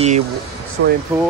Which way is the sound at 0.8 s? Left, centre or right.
Right.